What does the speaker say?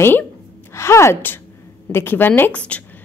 Heart. ଦେଖିବା next.